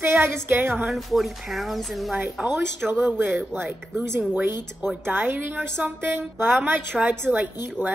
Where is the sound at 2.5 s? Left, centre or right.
Right.